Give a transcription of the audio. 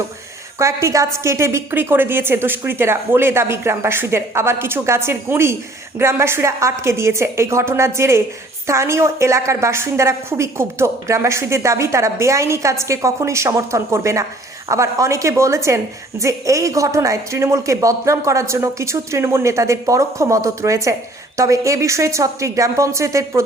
কয়েকটি গাছ কেটে বিক্রি করে দিয়েছে দুষ্কৃতীরা বলে দাবি গ্রামবাসীদের। আবার কিছু গাছের গুঁড়ি গ্রামবাসীরা আটকে দিয়েছে। এই ঘটনার জেরে স্থানীয় এলাকার বাসিন্দারা খুবই ক্ষুব্ধ। গ্রামবাসীদের দাবি, তারা বেআইনি কাজকে কখনোই সমর্থন করবে না। আবার অনেকে বলেছেন যে এই ঘটনায় তৃণমূলকে বদনাম করার জন্য কিছু তৃণমূল নেতাদের পরোক্ষ মদত রয়েছে। তবে এ বিষয়ে ছত্রী গ্রাম পঞ্চায়েতের